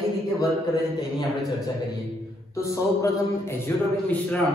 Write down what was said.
રીતે વર્ક કરે છે તેની આપણે ચર્ચા કરીએ. તો સૌપ્રથમ એઝિયોટ્રોપિક મિશ્રણ.